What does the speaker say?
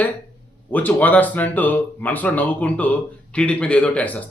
వచ్చి ఓదార్స్తున్నట్టు మనసులో నవ్వుకుంటూ టీడీపీ మీద ఏదో ఒకటి వేసేస్తారు.